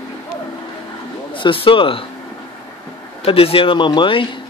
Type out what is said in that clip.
Sossô, tá desenhando a mamãe?